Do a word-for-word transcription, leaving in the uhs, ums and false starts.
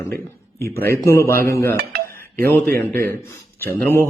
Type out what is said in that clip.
ఈ ప్రయత్నంలో భాగంగా ఏమవుతాయంటే చంద్రమోహన్.